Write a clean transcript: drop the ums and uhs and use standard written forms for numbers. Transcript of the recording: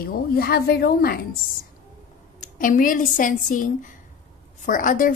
You have a romance. I'm really sensing for other